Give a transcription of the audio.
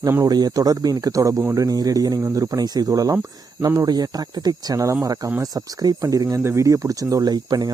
நம்மளுடைய தொடர்பு எண்ணுக்கு தொடர்பு கொண்டு நேரடியாக நீங்கள் வந்து விற்பனை செய்து கொள்ளலாம். நம்மளுடைய டிராக்டர்டெக் சேனலை மறக்காமல் சப்ஸ்கிரைப் பண்ணிடுங்க. இந்த வீடியோ பிடிச்சிருந்தோ லைக் பண்ணுங்கள்.